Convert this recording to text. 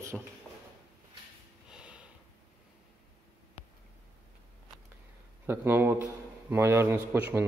Так, ну вот, малярный скотч мы.